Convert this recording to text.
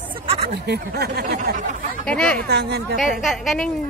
Kana Utangan ka. Kaning.